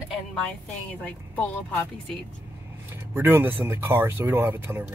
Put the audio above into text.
And my thing is full of poppy seeds. We're doing this in the car, so we don't have a ton of room.